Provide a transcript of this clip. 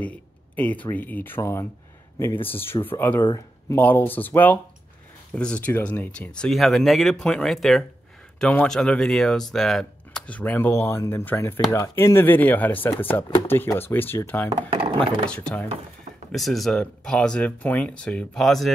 The A3 e-tron. Maybe this is true for other models as well, but this is 2018. So you have a negative point right there. Don't watch other videos that just ramble on them trying to figure out in the video how to set this up. Ridiculous, waste of your time. I'm not gonna waste your time. This is a positive point, so you're positive.